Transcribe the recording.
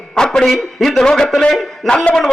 அப்படி இந்த லோகத்திலே நல்லவன்.